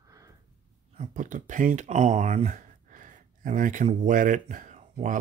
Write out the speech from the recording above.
I'll put the paint on and I can wet it while